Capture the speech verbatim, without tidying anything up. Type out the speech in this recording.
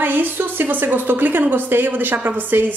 É isso, se você gostou, clica no gostei, eu vou deixar pra vocês.